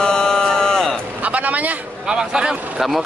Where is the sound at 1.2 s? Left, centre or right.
Right.